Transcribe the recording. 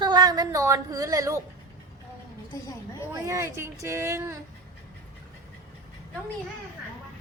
ข้างล่างนั่นนอนพื้นเลยลูก โอ้แต่ใหญ่มาก โอ้ยใหญ่จริง น้องนีให้อาหาร